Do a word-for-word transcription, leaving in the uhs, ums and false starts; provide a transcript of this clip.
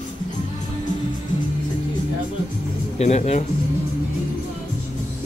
It's a cute tablet. Isn't that there?